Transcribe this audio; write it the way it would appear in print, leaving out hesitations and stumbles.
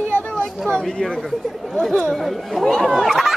The other one comes. Video எடுக்கிறேன்.